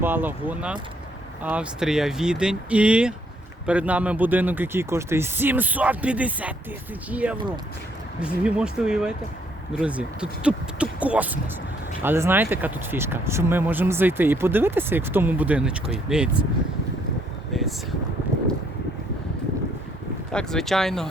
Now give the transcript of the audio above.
Лагуна, Австрія, Відень. І перед нами будинок, який коштує 750 тисяч євро. Ви собі можете уявити? Друзі, тут космос. Але знаєте, яка тут фішка? Що ми можемо зайти і подивитися, як в тому будиночку є. Дивіться. Дивіться. Так, звичайно.